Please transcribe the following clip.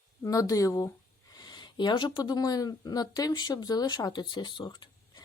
На диво. Я вже подумаю над тим, щоб залишати цей сорт.